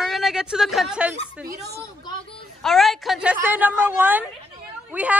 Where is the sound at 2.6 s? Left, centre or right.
Centre.